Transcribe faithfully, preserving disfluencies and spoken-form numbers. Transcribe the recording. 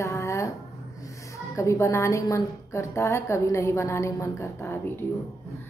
रहा है। कभी बनाने का मन करता है, कभी नहीं बनाने का मन करता है वीडियो।